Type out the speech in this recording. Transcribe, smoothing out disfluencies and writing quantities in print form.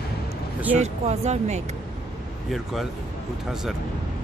2001։ 8000։